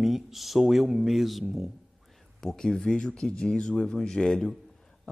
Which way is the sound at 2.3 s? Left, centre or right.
Centre.